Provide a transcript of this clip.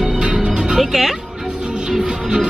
Ik hè?